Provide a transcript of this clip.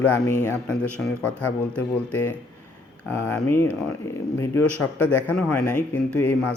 আমি আপনাদের সঙ্গে কথা বলতে বলতে আমি ভিডিও সবটা দেখানো হয় নাই, কিন্তু এই মাছ।